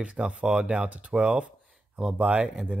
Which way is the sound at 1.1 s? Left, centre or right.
Right.